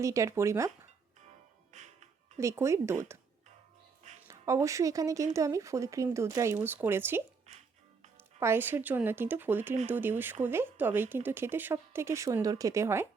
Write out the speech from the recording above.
Litre পরিমাপ liquid দুধ। অবশ্যই এখানে কিন্তু আমি ফুল ক্রিম দুধটা ইউজ করেছি। পায়েসের জন্য কিন্তু ফুল ক্রিম দুধ ইউজ করলে তবেই কিন্তু খেতে সব থেকে সুন্দর খেতে হয়।